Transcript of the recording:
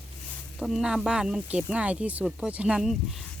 ต้นหน้าบ้านมันเก็บง่ายที่สุด เพราะฉะนั้น